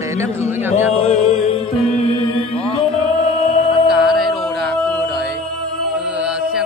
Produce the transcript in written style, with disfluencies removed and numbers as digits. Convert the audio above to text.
Để test thử anh em nhé. Đó. Tất cả đây đồ đạc từ đẩy, từ.